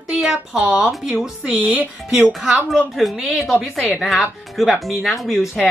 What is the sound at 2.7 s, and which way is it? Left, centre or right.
Speech, centre.